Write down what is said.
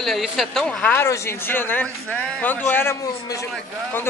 Olha, isso é tão raro hoje em dia, né? Pois é, quando eu